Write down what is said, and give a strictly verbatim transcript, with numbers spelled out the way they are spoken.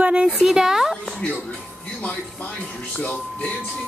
Wanna see that? Frozen yogurt, you might find yourself dancing.